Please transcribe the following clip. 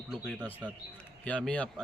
लोक येत असतात. हे आम्ही.